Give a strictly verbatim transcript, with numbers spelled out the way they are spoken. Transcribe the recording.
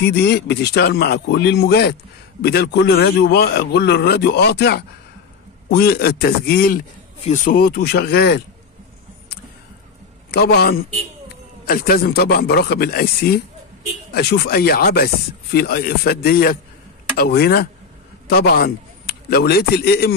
دي بتشتغل مع كل الموجات، بدل كل الراديو بقى كل الراديو قاطع والتسجيل في صوت وشغال. طبعا التزم طبعا برقم ال IC، أشوف اي عبث في ال I F ديت أو هنا. طبعا لو لقيت ال AM.